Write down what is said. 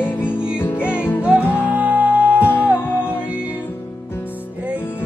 Baby, you can go or you stay.